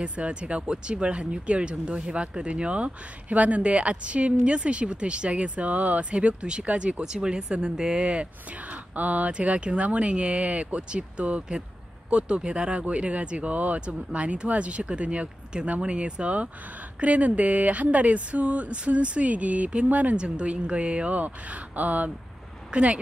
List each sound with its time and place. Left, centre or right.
0.0 s speech: right
8.9 s speech: right
20.2 s speech: centre